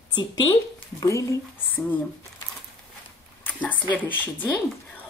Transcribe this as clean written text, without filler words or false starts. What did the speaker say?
Теперь были с ним. На следующий день